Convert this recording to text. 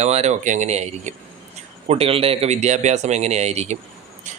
നിലവാരമൊക്കെ എങ്ങനെയായിരിക്കും, കുട്ടികളുടെയൊക്കെ വിദ്യാഭ്യാസം എങ്ങനെയായിരിക്കും.